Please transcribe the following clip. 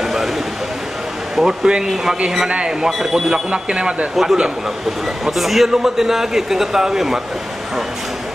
අනිවාර්යයෙන්ම ඉදිරිපත් වෙනවා. පොහොට්ටුවෙන් වගේ එහෙම නෑ, මොකක් හරි පොදු ලකුණක් එනවද? පොදු ලකුණක්, පොදු ලකුණක්. සියලුම දෙනාගේ එකඟතාවය මත. ඔව්.